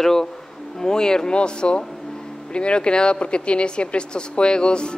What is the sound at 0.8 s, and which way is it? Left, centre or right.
Speech, left.